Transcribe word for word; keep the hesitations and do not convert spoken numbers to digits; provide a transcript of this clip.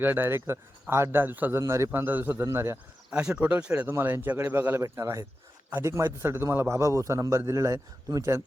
Direct आठ दहा दिवसात जणणारी, पंधरा दिवसात जणणाऱ्या अशा टोटल शेळ्या तुम्हाला यांच्याकडे बघायला भेटणार आहेत. अधिक माहितीसाठी तुम्हाला बाबा भाऊचा नंबर दिलेला आहे. तुम्ही त्या.